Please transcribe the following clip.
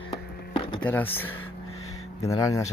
I teraz generalnie nasza